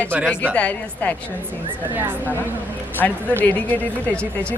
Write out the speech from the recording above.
त्याची वेगळी तयारी असते ॲक्शन सीन्स करत असताना आणि तो डेडिकेटेडली त्याची त्याची.